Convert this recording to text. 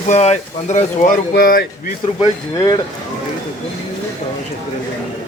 रुपये, 15, 16 रुपये, 20 रुपये झेड.